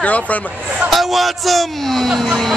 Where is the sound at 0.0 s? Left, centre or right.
Left.